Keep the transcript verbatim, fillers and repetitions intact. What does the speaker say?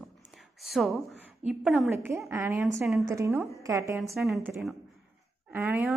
So இப்போ நம்மளுக்கு ஆனியான்ஸ்னால் என்னென்னு தெரியணும், கேட்டயான்ஸ்னால் என்னென்னு தெரியணும். ஆனியான்.